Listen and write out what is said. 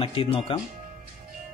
Connect ചെയ്ത് നോക്കാം.